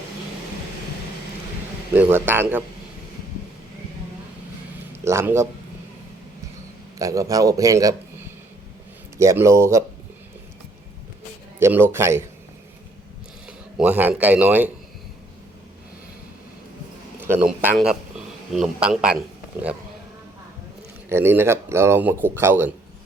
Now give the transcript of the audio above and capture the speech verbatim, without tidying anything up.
นี่หัวตาลครับ ล้ำครับ กากมะพร้าวอบแห้งครับ แยมโลครับ แยมโลไข่ หัวหารไก่น้อย ขนมปังครับ ขนมปังปั่นนะครับ แค่นี้นะครับเราเรามาคลุกเข้ากัน